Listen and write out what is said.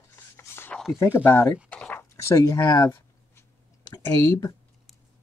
If you think about it, so you have Abe.